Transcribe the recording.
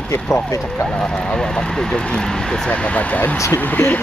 Okay, Prof dia cakap lah, awak patut jogging kesihatan badan.